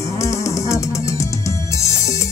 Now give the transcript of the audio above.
(no speech)